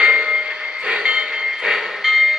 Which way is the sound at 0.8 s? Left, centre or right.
Right.